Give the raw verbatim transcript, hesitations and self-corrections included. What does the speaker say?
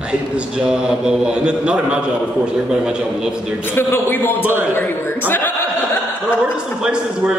I hate this job, blah, blah, blah. And not in my job, of course. Everybody in my job loves their job. We won't tell you where he works. I, but I worked at some places where